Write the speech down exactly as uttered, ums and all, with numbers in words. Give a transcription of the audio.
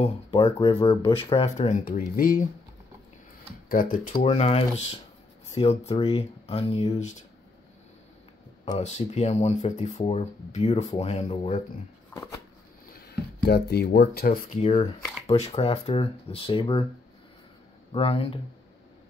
Bark River Bushcrafter in three V. Got the Tour Knives Field three, unused. Uh, C P M one fifty-four, beautiful handle work. Got the Work Tough Gear Bushcrafter, the Saber grind.